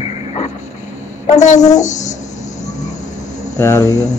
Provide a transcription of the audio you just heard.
तैयार हो गया।